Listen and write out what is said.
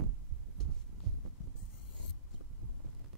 (no speech)